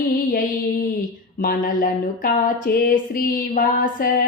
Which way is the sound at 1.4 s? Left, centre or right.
Left.